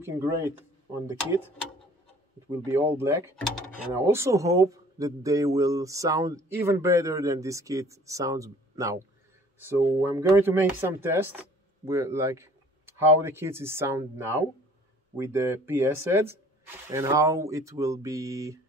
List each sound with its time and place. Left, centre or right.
0.0 s speech: centre
2.6 s a man's voice: centre